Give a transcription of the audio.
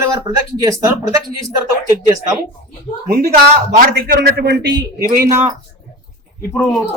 వారు ప్రదక్షిణ చేస్తారు. ప్రదక్షిణ చేసిన తర్వాత కూడా చెక్ చేస్తాము. ముందుగా వారి దగ్గర ఉన్నటువంటి ఏవైనా ఇప్పుడు.